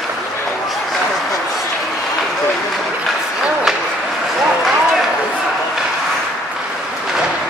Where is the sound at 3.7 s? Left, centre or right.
Centre.